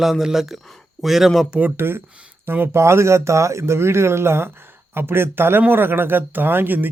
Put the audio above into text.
நல்லா உயரமாக போட்டு நம்ம பாதுகாத்தா இந்த வீடுகளெல்லாம் அப்படியே தலைமுறை கணக்காக தாங்கி.